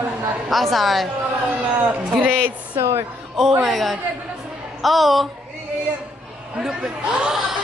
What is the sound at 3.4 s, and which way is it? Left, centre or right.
Speech, centre.